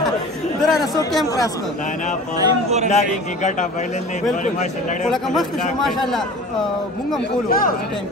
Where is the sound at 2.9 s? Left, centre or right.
Left.